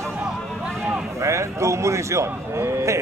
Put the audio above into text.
Tuvo munición.